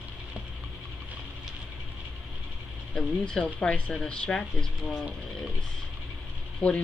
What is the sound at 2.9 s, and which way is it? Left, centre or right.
Speech, centre.